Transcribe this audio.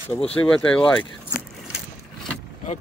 So we'll see what they like.